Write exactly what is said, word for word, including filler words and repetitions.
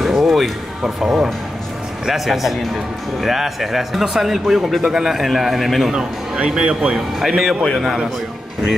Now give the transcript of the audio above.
Uy, por favor. Gracias. Están calientes. Gracias, gracias. No sale el pollo completo acá en, la, en, la, en el menú. No, hay medio pollo. Hay medio pollo nada más. Pollo.